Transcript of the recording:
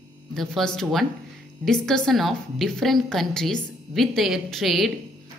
The first one, discussion of different countries with their trade.